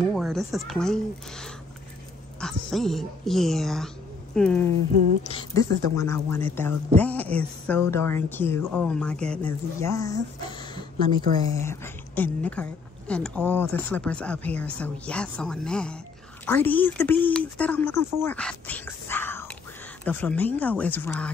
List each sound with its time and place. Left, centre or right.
0.0 s a woman's voice: centre
11.2 s a woman's voice: centre
11.6 s a woman's voice: centre
18.2 s a sound: centre
20.1 s a woman's voice: centre